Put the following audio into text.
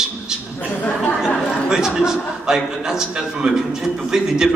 Which is like, that's from a completely different